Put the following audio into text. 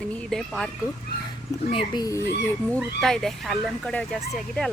ಇದೆ park. May be ಮೂರು ವೃತ್ತ ಇದೆ. ಅಲ್ಲೊಂದು ಕಡೆ ಜಾಸ್ತಿ ಆಗಿದೆ.